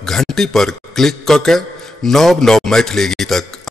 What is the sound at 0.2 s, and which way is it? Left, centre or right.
A man's voice, centre.